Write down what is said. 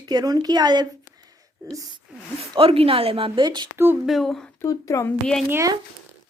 Kierunki, ale w oryginale ma być. Tu trąbienie.